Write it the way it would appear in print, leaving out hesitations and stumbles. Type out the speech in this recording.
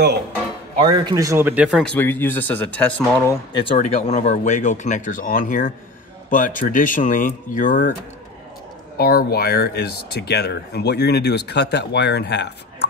So our air conditioner is a little bit different because we use this as a test model. It's already got one of our Wago connectors on here, but traditionally your R wire is together. And what you're gonna do is cut that wire in half.